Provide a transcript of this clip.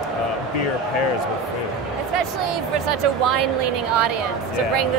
beer pairs with food. Especially for such a wine-leaning audience, to bring